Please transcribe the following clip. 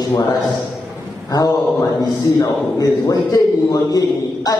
Mheshimiwa Rais, hawa ma-DC na wakurugenzi waiteni, mwambieni.